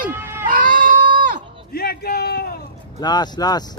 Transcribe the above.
Diego! Last, last.